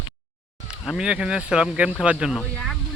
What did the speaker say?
আমি এখানে এসেছিলাম গেম খেলার জন্য।